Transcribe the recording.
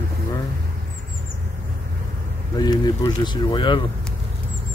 Le couvain. Là, il y a une ébauche de cellule royale.